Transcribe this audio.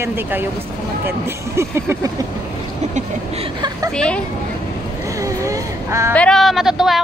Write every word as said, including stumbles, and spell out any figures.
Candy kayo. Gusto ko mag-candy. See? Ah, Pero matutuwa.